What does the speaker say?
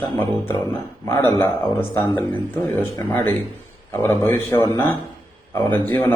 ಮರು ಉತ್ತರವನ್ನು ಮಾಡಲ್ಲ. ಅವರ ಸ್ಥಾನದಲ್ಲಿ ನಿಂತು ಯೋಚನೆ ಮಾಡಿ ಅವರ ಭವಿಷ್ಯವನ್ನು, ಅವರ ಜೀವನ.